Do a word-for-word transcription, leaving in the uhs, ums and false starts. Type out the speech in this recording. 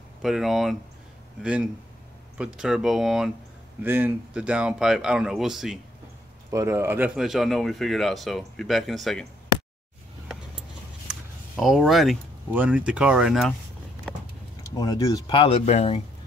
Put it on, then put the turbo on, then the downpipe. I don't know, we'll see. But uh, I'll definitely let y'all know when we figure it out. So be back in a second. Alrighty, we're underneath the car right now. I wanna do this pilot bearing.